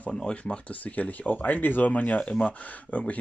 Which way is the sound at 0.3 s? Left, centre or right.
Left.